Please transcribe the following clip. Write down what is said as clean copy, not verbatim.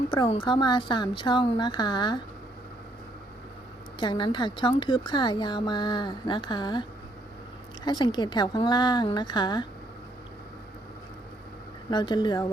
โปร่งเข้ามา3ช่องนะคะ จากนั้นถักช่องทึบค่ะยาวมานะคะ ให้สังเกตแถวข้างล่างนะคะ เราจะเหลือ